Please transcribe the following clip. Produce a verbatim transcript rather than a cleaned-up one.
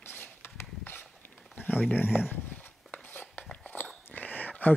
How are we doing here?